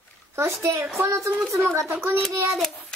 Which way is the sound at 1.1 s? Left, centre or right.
Right.